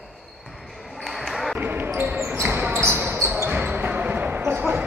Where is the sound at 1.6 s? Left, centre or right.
Right.